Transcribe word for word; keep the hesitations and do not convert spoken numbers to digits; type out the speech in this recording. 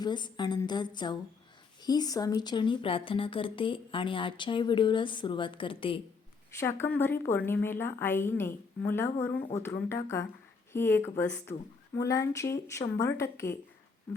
दिवस आनंदात जाऊ ही स्वामीचरणी प्रार्थना करते आणि आजच्या व्हिडिओला सुरुवात करते. शाकंभरी पौर्णिमेला आईने मुलावरून उतरून टाका ही एक वस्तू. मुलांची शंभर टक्के.